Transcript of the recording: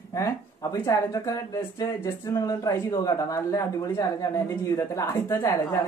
അപ്പൊ ഈ ചാലഞ്ചൊക്കെ ജസ്റ്റ് നിങ്ങൾ ട്രൈ ചെയ്ത് നോക്കാട്ടോ. നല്ല അടിപൊളി ചാലഞ്ചാണ്. എന്റെ ജീവിതത്തിലെ ആദ്യത്തെ ചാലഞ്ചാണ്.